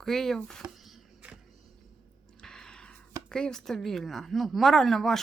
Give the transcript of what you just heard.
Київ. Київ стабільно. Ну, морально важко.